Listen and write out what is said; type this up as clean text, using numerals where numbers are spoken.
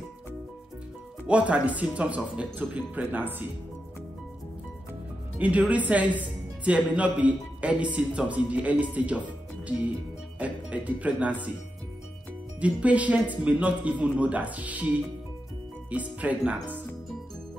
What are the symptoms of ectopic pregnancy? In the recent, there may not be any symptoms in the early stage of the pregnancy. The patient may not even know that she is pregnant.